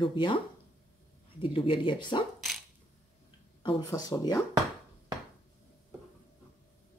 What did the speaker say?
اللوبيا، هذه اللوبيا اليابسة او الفاصوليا.